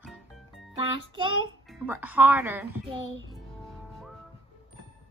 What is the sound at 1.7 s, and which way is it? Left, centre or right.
A woman's voice, centre.